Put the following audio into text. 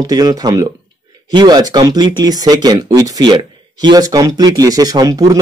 মুহূর্তের জন্য থামলো। He was completely shaken with fear. He was completely, say সম্পূর্ণ।